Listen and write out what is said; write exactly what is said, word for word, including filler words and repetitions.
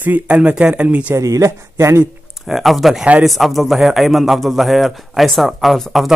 في المكان المثالي له، يعني أفضل حارس، أفضل ظهير ايمن، أفضل ظهير أيسر، أفضل.